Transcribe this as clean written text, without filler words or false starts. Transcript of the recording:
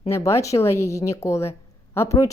Не бачила її ніколи, а про